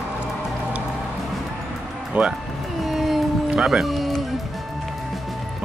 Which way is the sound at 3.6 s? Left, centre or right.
Centre.